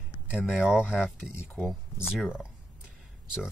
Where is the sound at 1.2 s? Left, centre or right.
Centre.